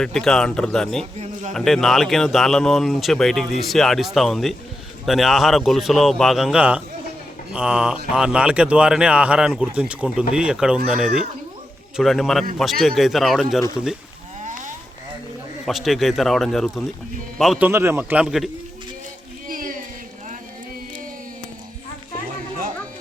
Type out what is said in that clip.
టికా అంటారు దాన్ని. అంటే నాలుకను దానిలో నుంచే బయటికి తీసి ఆడిస్తూ ఉంది. దాని ఆహార గొలుసులో భాగంగా ఆ నాలుక ద్వారానే ఆహారాన్ని గుర్తుంచుకుంటుంది ఎక్కడ ఉందనేది. చూడండి, మనకు ఫస్ట్ ఎగ్ అయితే రావడం జరుగుతుంది. ఫస్ట్ ఎగ్ అయితే రావడం జరుగుతుంది. బాబు తొందరగా అమ్మా, క్లాంప్ గట్టి.